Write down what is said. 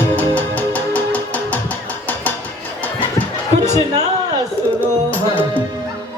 कुछ ना सुनो.